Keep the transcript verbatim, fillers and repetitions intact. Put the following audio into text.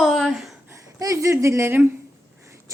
Ay, özür dilerim.